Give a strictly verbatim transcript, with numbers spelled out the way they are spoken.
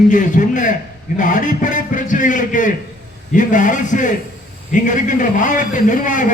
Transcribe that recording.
இங்கே சொன்ன இந்த அடிப்படை பிரச்சனைகளுக்கு இந்த அரசு, இங்க இருக்கின்ற மாவட்ட நிர்வாகம்.